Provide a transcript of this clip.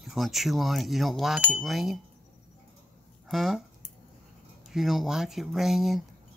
You're going to chew on it? You don't like it ringing? Huh? You don't like it ringing?